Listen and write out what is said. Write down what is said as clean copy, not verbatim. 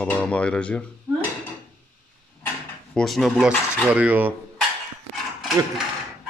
Tabağımı ayıracak. Boşuna bulaşık çıkarıyor.